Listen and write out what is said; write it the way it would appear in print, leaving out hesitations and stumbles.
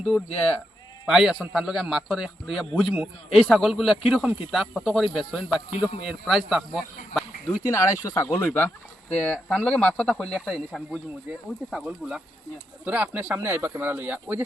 যে ভাই আছেন, তার লগে মাথরে লইয়া বুঝমু এই ছাগলগুলা কিরকম কিতা, কত করে বেচেন বা কিরকম এর প্রাইস থাকবো, বা 200-300 250 ছাগল হইবা। তে তার লগে মাথা কইলে একটা জিনিস আমি বুঝমু যে ওই যে ছাগলগুলা তোরা আপনার সামনে আইবা ক্যামেরা লইয়া, ওই যে।